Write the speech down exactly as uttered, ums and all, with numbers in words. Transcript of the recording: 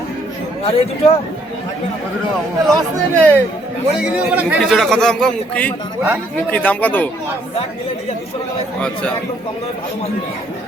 আর এই দুটো মুখি জোড়া কত দাম গো? মুখি, মুখি দাম কত? আচ্ছা।